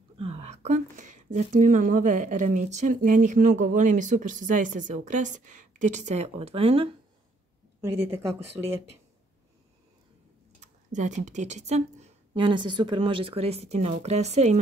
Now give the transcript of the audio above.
Ovako. Zatim imam ove ramiće. Ja njih mnogo volim i super su zaista za ukras. Ptičica je odvojena. Vidite kako su lijepi. Zatim ptičica. I ona se super može iskoristiti na ukrase. Ima